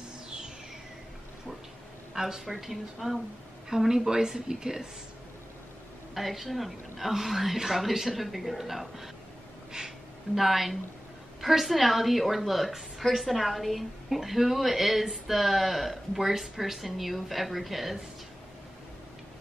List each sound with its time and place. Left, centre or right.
2.1 s speech: centre
2.4 s speech: centre
6.1 s speech: centre
9.7 s gasp: right
10.3 s speech: centre